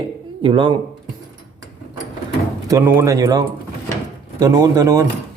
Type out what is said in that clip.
อยู่ร่อง ตัวนูนนะอยู่ร่อง ตัวนูนตัวนูน